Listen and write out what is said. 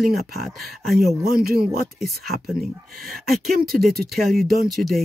Apart and you're wondering what is happening. I came today to tell you, don't you dare.